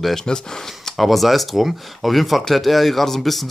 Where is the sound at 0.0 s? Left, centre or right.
Centre.